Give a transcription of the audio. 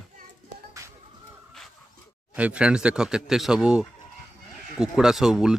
ହେଇ ଫ୍ରେଣ୍ଡସ୍, ଦେଖ କେତେ ସବୁ କୁକୁଡ଼ା ସବୁ ବୁଲୁ।